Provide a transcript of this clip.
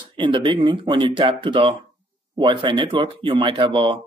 In the beginning, when you tap to the Wi-Fi network, you might have a